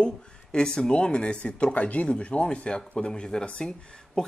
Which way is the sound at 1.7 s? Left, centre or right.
Left.